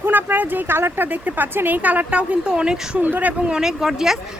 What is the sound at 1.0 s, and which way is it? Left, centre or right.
Speech, right.